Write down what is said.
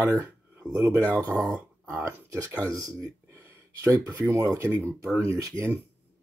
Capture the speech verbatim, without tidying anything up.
A little bit of alcohol, uh, just 'cause straight perfume oil can even burn your skin.